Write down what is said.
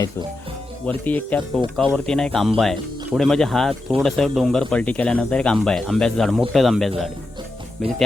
वरती एक त्या टोकावरती ना एक आंबा आहे पुढे, म्हणजे हा थोडंसं डोंगर पलटी केल्यानंतर एक आंबा आहे, आंब्याचं झाड, मोठंच आंब्याचं झाड आहे. म्हणजे त्या.